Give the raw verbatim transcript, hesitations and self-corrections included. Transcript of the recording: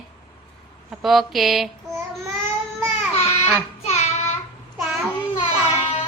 അപ്പോൾ ഓക്കെ. ആ.